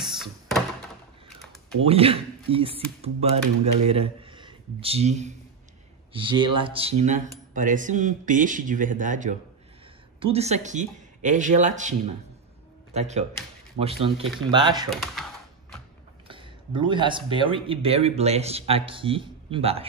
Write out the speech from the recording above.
Isso. Olha esse tubarão, galera, de gelatina. Parece um peixe de verdade, ó. Tudo isso aqui é gelatina. Tá aqui, ó. Mostrando que aqui embaixo, ó, Blue Raspberry e Berry Blast aqui embaixo.